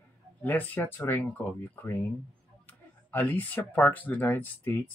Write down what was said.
Lesia Tsurenko of Ukraine, Alicia Parks of the United States.